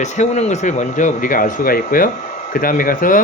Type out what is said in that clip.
세우는 것을 먼저 우리가 알 수가 있고요. 그 다음에 가서.